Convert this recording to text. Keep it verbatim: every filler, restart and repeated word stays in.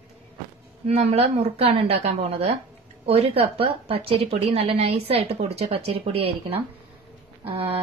നമ്മൾ മുറുക്കാണ് ഉണ്ടാക്കാൻ പോണത്. ഒരു കപ്പ് പച്ചരിപ്പൊടി, നല്ല നൈസായിട്ട് പൊടിച്ച പച്ചരിപ്പൊടി ആയിരിക്കണം.